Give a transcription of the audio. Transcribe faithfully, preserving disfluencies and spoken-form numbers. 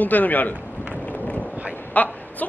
本体のみある。はい。あ、そ